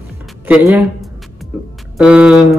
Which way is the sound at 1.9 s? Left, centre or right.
Centre.